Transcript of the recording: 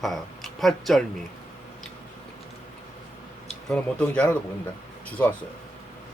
파절미. 저는 뭐 똥인지 하나도 모릅니다. 주워 왔어요.